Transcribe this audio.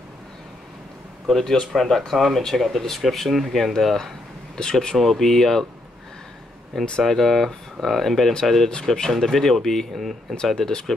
Go to dealsprime.com and check out the description. Again, the description will be embedded inside of the description. The video will be inside the description.